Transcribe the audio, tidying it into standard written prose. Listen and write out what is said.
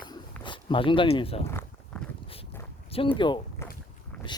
마중 다니면서 정교.